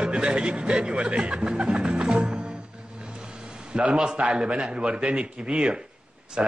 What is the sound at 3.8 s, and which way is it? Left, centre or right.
A man's voice, right.